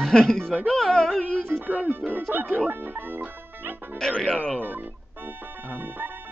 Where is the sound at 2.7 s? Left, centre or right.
Right.